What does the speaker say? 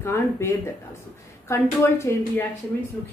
Can't bear that also. Control chain reaction means look.